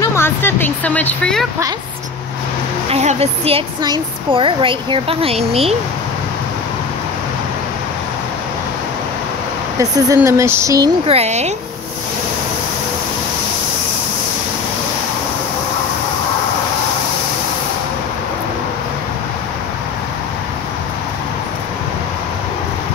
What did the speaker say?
Mazda, thanks so much for your request. I have a CX-9 Sport right here behind me. This is in the machine gray.